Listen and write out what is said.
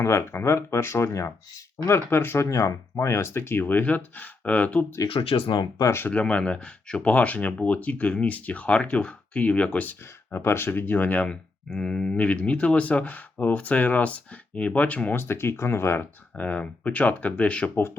Конверт першого дня. Конверт першого дня має ось такий вигляд. Тут, якщо чесно, перше для мене, що погашення було тільки в місті Харків. Київ якось перше відділення не відмітилося в цей раз. І бачимо ось такий конверт. Печатка дещо повторена.